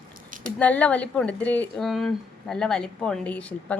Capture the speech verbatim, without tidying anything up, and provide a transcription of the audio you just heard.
ഇത് നല്ല വലിപ്പമുണ്ട്, ഇത്തിരി ഉം, നല്ല വലിപ്പമുണ്ട് ഈ ശില്പം.